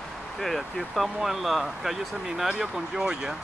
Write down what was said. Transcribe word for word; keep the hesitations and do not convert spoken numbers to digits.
Okay, aquí estamos en la calle Seminario con Georgia.